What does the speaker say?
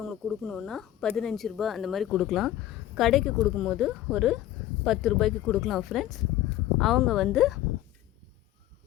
அவங்களுக்கு கொடுக்கணுன்னா 15 ரூபாய் அந்த மாதிரி கொடுக்கலாம். கடைக்கு கொடுக்கும்போது ஒரு 10 ரூபாய்க்கு கொடுக்கலாம் ஃப்ரெண்ட்ஸ். அவங்க வந்து.